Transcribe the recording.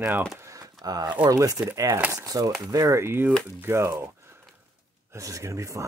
Now, or listed as. So there you go. This is going to be fun.